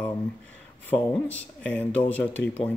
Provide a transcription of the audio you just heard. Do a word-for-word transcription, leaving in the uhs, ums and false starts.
Um, phones, and those are three point.